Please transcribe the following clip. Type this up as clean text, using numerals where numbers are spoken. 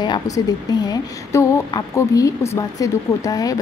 आप उसे देखते हैं तो आपको भी उस बात से दुख होता है।